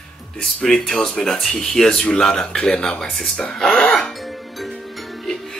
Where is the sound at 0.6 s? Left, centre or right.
Centre.